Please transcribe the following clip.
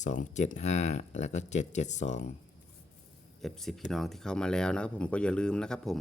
275 แล้วก็ 772 FC พี่น้องที่เข้ามาแล้วนะครับผมก็อย่าลืมนะครับผม